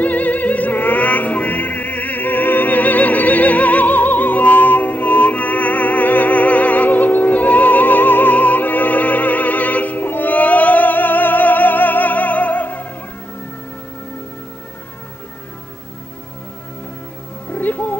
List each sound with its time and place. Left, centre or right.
0.0 s opera: left
17.5 s music: left